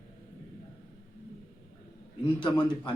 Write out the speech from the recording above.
ఇంతమంది పని.